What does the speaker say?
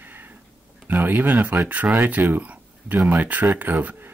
Now, even if I try to do my trick of